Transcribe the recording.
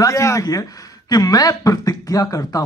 चीज लिखी है कि मैं प्रतिज्ञा करता।